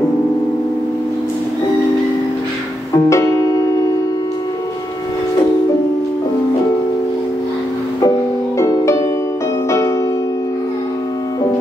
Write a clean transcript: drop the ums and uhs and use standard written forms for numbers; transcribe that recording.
(no speech)